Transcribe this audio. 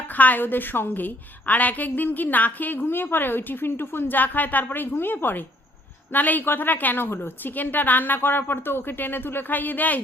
খায় ওদের সঙ্গেই। আর এক এক দিন কি না খেয়ে ঘুমিয়ে পড়ে? ওই টিফিন টুফিন যা খায় তারপরেই ঘুমিয়ে পড়ে। নাহলে এই কথাটা কেন হলো? চিকেনটা রান্না করার পর তো ওকে টেনে তুলে খাইয়ে দেয়।